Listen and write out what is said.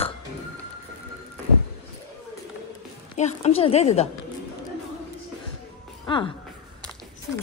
ཡ་ཨམ་ཆི་ལ་བསྡད་དེ་ད།